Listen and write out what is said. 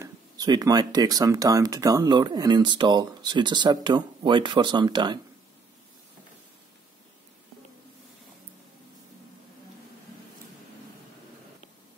So it might take some time to download and install. So you just have to wait for some time.